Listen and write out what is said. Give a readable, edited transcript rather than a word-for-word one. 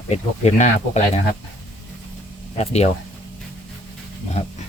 เป็นพวกเพมหน้าพวกอะไรนะครับ แป๊บเดียว นะครับ